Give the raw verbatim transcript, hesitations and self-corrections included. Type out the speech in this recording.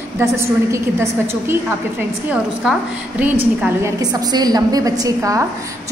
दस स्टूडेंट की, कि दस बच्चों की, आपके फ्रेंड्स की, और उसका रेंज निकालो, यानी कि सबसे लंबे बच्चे का।